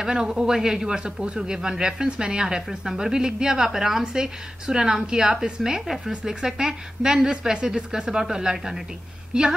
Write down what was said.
Over here you are supposed to give one reference. मैंने यहाँ reference number भी लिख दिया। अब आप आराम से सूरह अनआम की आप इसमें रेफरेंस लिख सकते हैं। Then this passage discuss about Allah eternity. यहाँ।